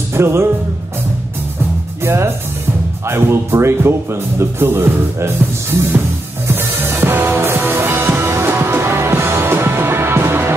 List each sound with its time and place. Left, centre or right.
0.1 s music: right
2.0 s speech: right
6.4 s music: right